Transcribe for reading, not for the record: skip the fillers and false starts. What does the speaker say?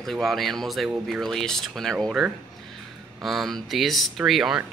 Wild animals, they will be released when they're older. These three aren't